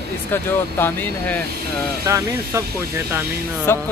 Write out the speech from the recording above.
इसका जो तामीन है, तामीन सब कुछ है, तामीन सब।